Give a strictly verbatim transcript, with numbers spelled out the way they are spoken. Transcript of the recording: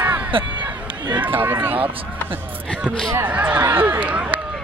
Calvin and Hobbes. Yeah, it's crazy.